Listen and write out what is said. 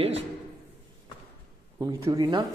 Is Umiturina.